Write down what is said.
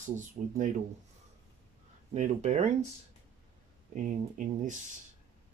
With needle bearings in this.